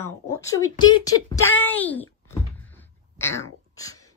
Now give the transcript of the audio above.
What should we do today? Ouch.